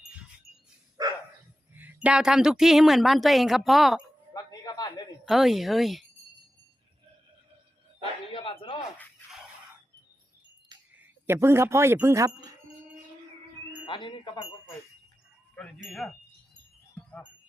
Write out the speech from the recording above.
ดาวทำทุกที่ให้เหมือนบ้านตัวเองครับพ่อ รักนี้ก็บ้านเด้อนี่ เฮ้ยเฮ้ย รักนี้ก็บ้านซะเนาะ อย่าพึ่งครับพ่ออย่าพึ่งครับ อันนี้นี่กลับบ้านก่อนไปก็เลยยืนนะ